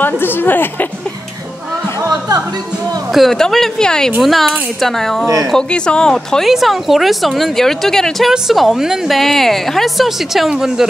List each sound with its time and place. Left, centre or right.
0.0 s a woman's voice: left
2.0 s speech: right
3.1 s a woman's voice: centre
5.2 s speech: right
5.5 s speech: centre
6.5 s a woman's voice: centre